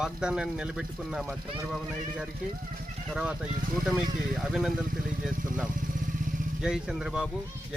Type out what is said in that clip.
వాగ్దానాన్ని నిలబెట్టుకున్న మా చంద్రబాబు నాయుడు గారికి, తర్వాత ఈ కూటమికి అభినందనలు తెలియజేస్తున్నాం. జై చంద్రబాబు.